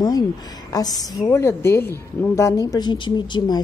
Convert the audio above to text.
As folhas dele não dá nem pra gente medir mais.